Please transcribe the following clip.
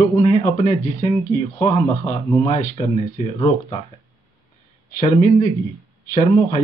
जो उन्हें अपने जिस्म की ख्वाह मख्वाह नुमाइश करने से रोकता है। शर्मिंदगी, शर्म।